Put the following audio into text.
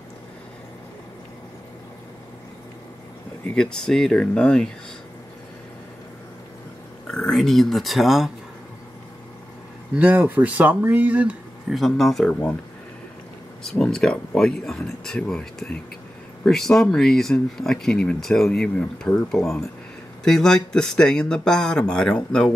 You can see they're nice. Are any in the top? No, for some reason, here's another one. This one's got white on it too, I think. For some reason, I can't even tell you, even purple on it. They like to stay in the bottom. I don't know.